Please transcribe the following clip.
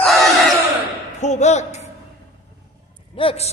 Pull back. Next.